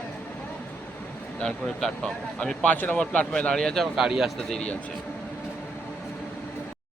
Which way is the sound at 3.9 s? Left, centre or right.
Centre.